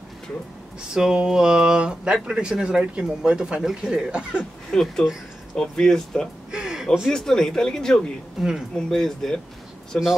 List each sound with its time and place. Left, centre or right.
0.9 s speech: centre
4.6 s speech: centre
6.5 s a sound: centre
7.1 s speech: centre
8.4 s speech: centre
8.7 s speech: centre